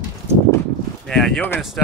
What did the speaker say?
Now you're going to start.